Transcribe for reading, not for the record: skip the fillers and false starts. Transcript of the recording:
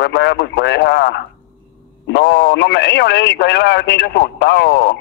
Upépe rapykuéri ha no nome'ẽi ore hikuái la peteĩ resultado.